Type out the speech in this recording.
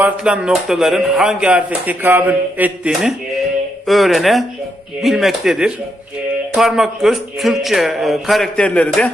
Kabartılan noktaların hangi harfe tekabül ettiğini öğrenebilmektedir. Parmak göz Türkçe karakterleri de.